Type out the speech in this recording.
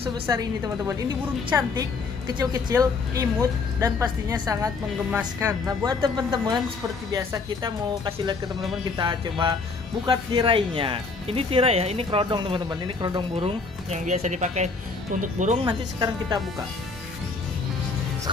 Sebesar ini teman-teman. Ini burung cantik, kecil-kecil, imut, dan pastinya sangat menggemaskan. Nah, buat teman-teman, seperti biasa kita mau kasih lihat ke teman-teman, kita coba buka tirainya. Ini tirai ya, ini kerodong teman-teman. Ini kerodong burung yang biasa dipakai untuk burung. Nanti sekarang kita buka.